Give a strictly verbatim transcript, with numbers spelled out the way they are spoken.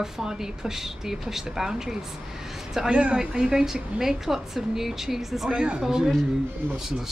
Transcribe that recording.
How far do you push? Do you push the boundaries? So are you Yeah. going? Are you going to make lots of new cheeses going Oh yeah, forward? Lots and lots.